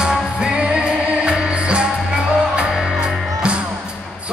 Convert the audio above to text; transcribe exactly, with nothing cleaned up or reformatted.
Things I know.